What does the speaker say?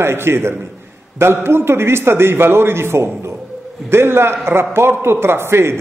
È chiedermi, dal punto di vista dei valori di fondo, del rapporto tra fede